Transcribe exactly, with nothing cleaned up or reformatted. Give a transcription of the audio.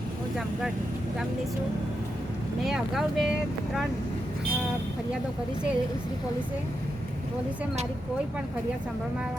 હું જામગઢ ગામની છું. મેં અગાઉ બે ત્રણ અ, ફરિયાદો કરી છે ઈસરી પોલીસે. પોલીસે મારી કોઈ પણ ફરિયાદ સાંભળવામાં.